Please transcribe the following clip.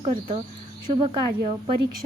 करतं. शुभकार्य, परीक्षा.